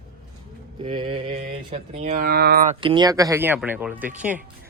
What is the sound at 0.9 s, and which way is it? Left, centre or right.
Speech, centre.